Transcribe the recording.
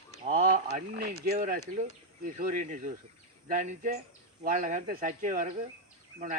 ఆ అన్ని జీవరాశులు ఈ సూర్యుడిని చూసు. దాని నుంచే వాళ్ళకంతా సచ్చే వరకు మన.